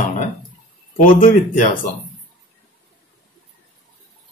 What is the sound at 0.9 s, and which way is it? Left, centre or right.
Speech, left.